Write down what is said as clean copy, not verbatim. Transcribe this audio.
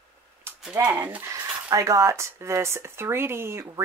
Then I got this 3D